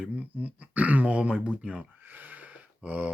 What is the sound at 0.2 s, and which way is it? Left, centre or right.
Speech, right.